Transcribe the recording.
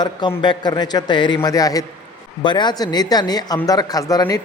Comeback करण्याच्या तयारीमध्ये आहेत. बऱ्याच नेत्यांनी, आमदार खासदारांनी.